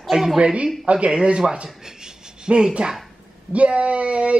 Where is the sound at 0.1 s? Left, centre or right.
Centre.